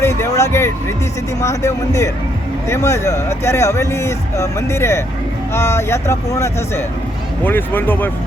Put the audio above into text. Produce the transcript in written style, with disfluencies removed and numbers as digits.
Devla gate, Riddhi સિદ્ધિ મહાદેવ મંદિર તેમજ અત્યારે હવેલી મંદિરે આ યાત્રા પૂર્ણ થશે. પોલીસ બંદોબસ્ત?